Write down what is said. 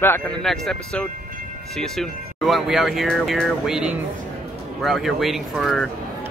Back on the next episode. See you soon. Everyone, we out here waiting. We're out here waiting for.